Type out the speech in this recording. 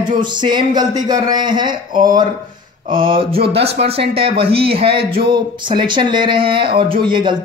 जो सेम गलती कर रहे हैं और जो 10% है वही है जो सिलेक्शन ले रहे हैं और जो ये गलती।